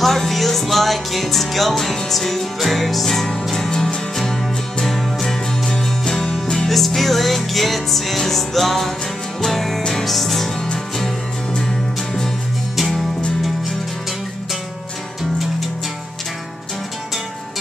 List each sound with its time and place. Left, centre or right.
0.0 s music: centre
3.7 s music: left; by 10.5 s centre
10.6 s music: centre
12.7 s music: centre